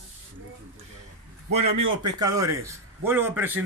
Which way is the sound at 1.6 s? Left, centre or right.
Right.